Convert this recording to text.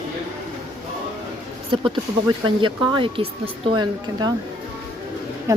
Це по типу, мабуть, коньяка, якісь настоянки, да? Я